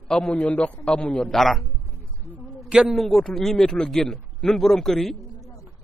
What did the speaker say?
Amuñu ndox, amuñu dara, kenn nangootul ñimeetul a génn. Nun boroom kër yi.